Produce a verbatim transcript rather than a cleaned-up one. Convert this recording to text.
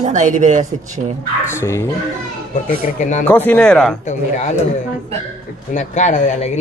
La Nayeli ese che. Sí. ¿Por qué crees que nada? Cocinera. Míralo, una cara de alegría.